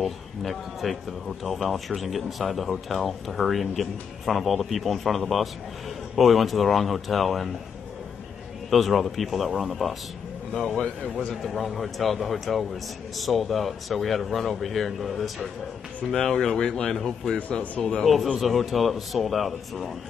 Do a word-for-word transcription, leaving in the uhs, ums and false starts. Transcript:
Nick to take the hotel vouchers and get inside the hotel to hurry and get in front of all the people in front of the bus. Well, we went to the wrong hotel, and those are all the people that were on the bus. No, it wasn't the wrong hotel. The hotel was sold out, so we had to run over here and go to this hotel. So now we got a wait line. Hopefully it's not sold out. Well, if it was a hotel that was sold out, it's the wrong